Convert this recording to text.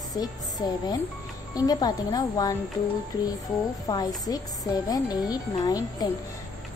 6 7. இங்கே பார்த்தீங்கன்னா 1 2 3 4 5 6 7 8 9 10.